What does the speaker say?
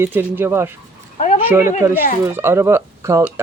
Yeterince var. Araba Şöyle karıştırıyoruz. Araba kal.